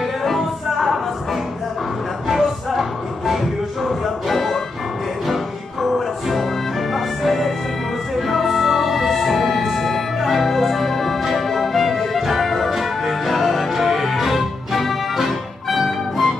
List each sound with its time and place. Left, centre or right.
0.2 s music: centre
2.2 s a sound: centre
3.8 s music: centre